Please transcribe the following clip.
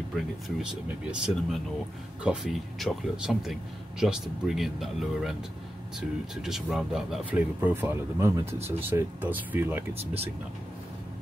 Bring it through, so maybe a cinnamon or coffee, chocolate, something, just to bring in that lower end to just round out that flavor profile. At the moment, it's, as I say, it does feel like it's missing that.